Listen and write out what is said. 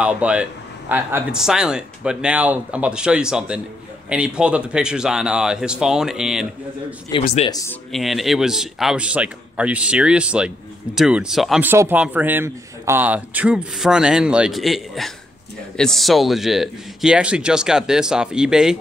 But I've been silent, but now I'm about to show you something. And he pulled up the pictures on his phone, and it was this. And I was just like, are you serious? Like, dude. So I'm so pumped for him. Tube front end, like, it's so legit. He actually just got this off eBay.